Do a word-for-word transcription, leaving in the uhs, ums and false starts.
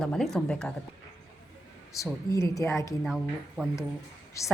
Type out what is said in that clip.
ಕಾಲಮಲ್ಲಿ ತುಂಬಬೇಕಾಗುತ್ತೆ. So ಈ ರೀತಿಯಾಗಿ ನಾವು ಒಂದು.